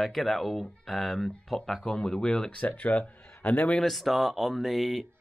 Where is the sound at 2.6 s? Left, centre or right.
Left.